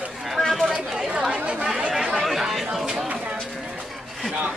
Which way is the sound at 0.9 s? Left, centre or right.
Right.